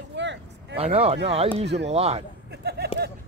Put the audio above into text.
It works. I know. No, I use it a lot.